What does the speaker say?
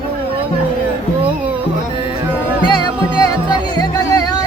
मुंडे चले गए।